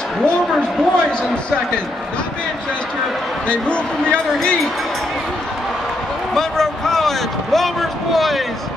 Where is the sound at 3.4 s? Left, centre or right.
Left.